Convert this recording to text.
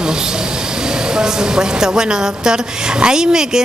Por supuesto. Bueno, doctor, ahí me quedé.